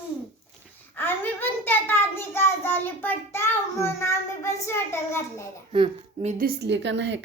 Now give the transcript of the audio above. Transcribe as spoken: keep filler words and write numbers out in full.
आम्ही पण त्यात आधी गाजावली पट्टा म्हणून आम्ही पण स्वेटर घातलेला. हं, मी दिसली का नाही?